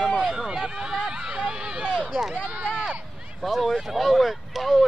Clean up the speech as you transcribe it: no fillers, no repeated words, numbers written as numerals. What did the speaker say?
Yes. Follow it, follow it, follow it.